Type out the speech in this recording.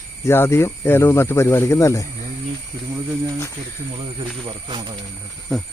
ജാതിയും ഏലവും നട്ട് പരിപാലിക്കുന്നതല്ലേ? ഈ കുരുമുളക് ഞാൻ കുറച്ച് മുളക് ശരിക്കും വറുത്ത മുളകായിരുന്നു.